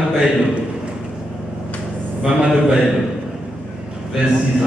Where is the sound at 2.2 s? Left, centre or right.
Right.